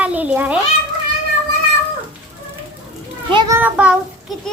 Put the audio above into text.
आलेली आहे. हे बघा, पाऊस किती.